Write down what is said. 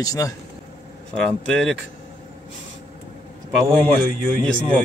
Отлично. Фронтерик. По-моему, не смог.